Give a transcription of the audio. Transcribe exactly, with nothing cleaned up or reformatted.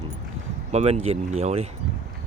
บ่แม่นเย็นเหนียวเดะ